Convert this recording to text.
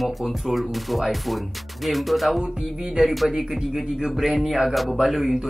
Control untuk iPhone. Okey, untuk tahu TV daripada ketiga-tiga brand ni agak berbaloi untuk